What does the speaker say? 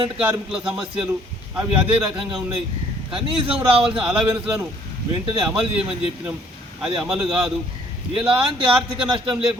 కార్మికుల సమస్యలు అవి అదే రకంగా ఉన్నాయి. కనీసం రావాల్సిన అలవెన్స్లను వెంటనే అమలు చేయమని చెప్పినాం, అది అమలు కాదు. ఎలాంటి ఆర్థిక నష్టం లేకుండా.